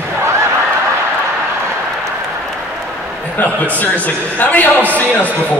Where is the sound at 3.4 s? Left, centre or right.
Left.